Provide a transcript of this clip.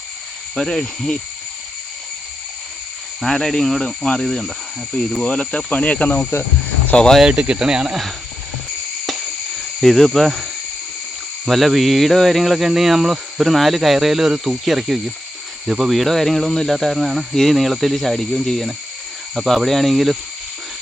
ഒരടി നാലടി ഇങ്ങോട്ട് മാറിയത് കണ്ടോ. അപ്പോൾ ഇതുപോലത്തെ പണിയൊക്കെ നമുക്ക് സ്വാഭാവികമായിട്ട് കിട്ടണതാണ്. ഇതിപ്പോൾ വല്ല വീടോ കാര്യങ്ങളൊക്കെ ഉണ്ടെങ്കിൽ നമ്മൾ ഒരു 4 കയറയിലും ഒരു തൂക്കി ഇറക്കി വയ്ക്കും. ഇതിപ്പോൾ വീടോ കാര്യങ്ങളൊന്നും ഇല്ലാത്ത കാരണമാണ് ഈ നീളത്തിൽ ചാടിക്കുകയും ചെയ്യണേ. അപ്പോൾ അവിടെയാണെങ്കിലും.